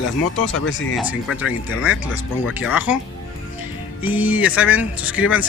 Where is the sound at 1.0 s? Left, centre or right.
Centre.